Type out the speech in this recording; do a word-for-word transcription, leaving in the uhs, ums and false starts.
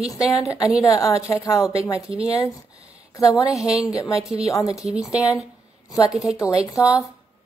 Stand. I need to uh, check how big my T V is, 'cause I wanna hang my T V on the T V stand so I can take the legs off.